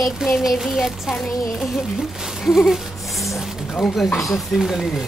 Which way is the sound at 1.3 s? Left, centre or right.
Centre.